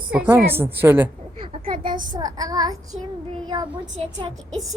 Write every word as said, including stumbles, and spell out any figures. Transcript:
Bakar mısın? Söyle. Arkadaşlar, kim biliyor bu çiçek?